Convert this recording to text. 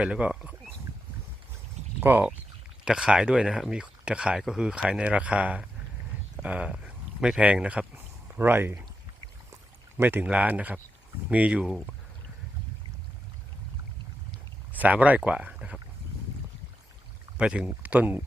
แล้วก็จะขายด้วยนะฮะมีจะขายก็คือขายในราคา ไม่แพงนะครับ ไร่ ไม่ถึงล้านนะครับ มีอยู่ 3 ไร่กว่านะครับ ไปถึงต้น